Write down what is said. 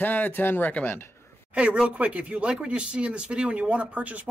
10 out of 10 recommend. Hey, real quick, if you like what you see in this video and you want to purchase